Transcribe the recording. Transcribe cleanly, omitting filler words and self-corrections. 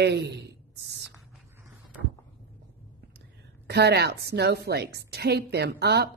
Cut out snowflakes, tape them up.